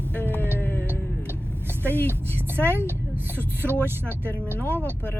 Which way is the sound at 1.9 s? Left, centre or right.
Left.